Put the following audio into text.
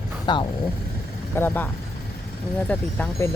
เสากระบะ นี่ก็จะติดตั้งเป็น